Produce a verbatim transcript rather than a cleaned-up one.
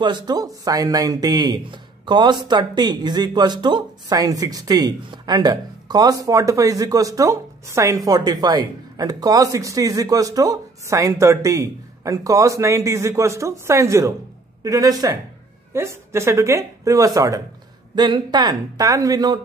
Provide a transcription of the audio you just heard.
Equals to sine ninety, cos thirty is equals to sine sixty, and cos forty-five is equals to sine forty-five, and cos sixty is equals to sine thirty, and cos ninety is equals to sine zero. Did you understand? Yes, just I took a reverse order. Then tan, tan we know.